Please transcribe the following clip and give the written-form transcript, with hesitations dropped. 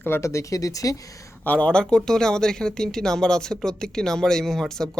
কালারটা দেখিয়ে দিচ্ছি। আর অর্ডার করতে হলে আমাদের এখানে তিনটি নাম্বার আছে, প্রত্যেকটি নাম্বারে ইমো হোয়াটসঅ্যাপ।